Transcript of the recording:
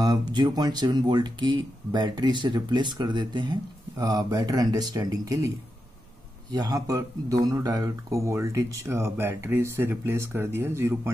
0.7 volt की battery से replace कर देते हैं बेटर अंडरस्टैंडिंग के लिए। यहाँ पर दोनों डायोड को वोल्टेज बैटरी से रिप्लेस कर दिया।